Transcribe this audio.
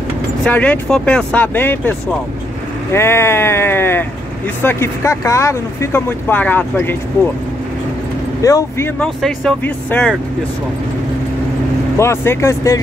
Se a gente for pensar bem, pessoal, isso aqui fica caro, não fica muito barato pra gente pôr. Eu vi, não sei se eu vi certo, pessoal. Pode ser que eu esteja